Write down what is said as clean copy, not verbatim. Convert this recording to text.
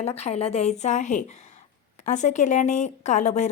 खायला द्यायचं आहे. असं केल्याने कालभैरव.